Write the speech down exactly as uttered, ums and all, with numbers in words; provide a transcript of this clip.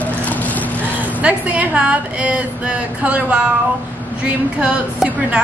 Next thing I have is the Color Wow Dream Coat Super.